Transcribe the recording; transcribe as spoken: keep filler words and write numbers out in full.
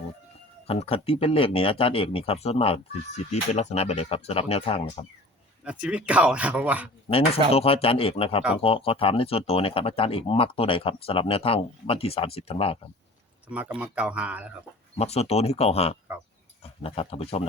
คันคันตีเป็นเลขนี่อาจารย์เอกนี่ครับส่วนมากสิสิตีเป็นลักษณะแบบไหนครับสำหรับแนวทางนะครับ ชีวิตเก่าแล้วว่า ในในส่วนตัวของอาจารย์เอกนะครับ ครับ ผมขอขอถามในส่วนตัวนะครับอาจารย์เอกมักตัวใดครับสำหรับแนวทางวันที่ สามสิบธันวาคมครับ สมากรรมเก่าหาแล้วครับ มักส่วนตัวนี่คือเก้าห้า ครับ นะครับท่านผู้ชม